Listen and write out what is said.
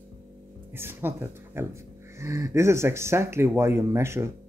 It's not at 12. This is exactly why you measure.